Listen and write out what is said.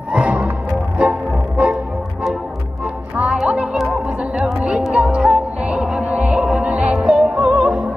High on a hill was a lonely goat herd, lay, lay, lay.